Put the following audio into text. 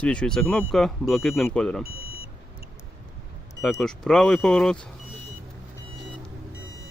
Підсвічується кнопка блакитним кольором. Також правий поворот.